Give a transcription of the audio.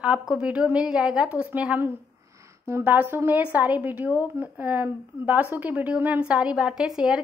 आपको वीडियो मिल जाएगा, तो उसमें हम बासु में सारे वीडियो, बासु की वीडियो में हम सारी बातें शेयर।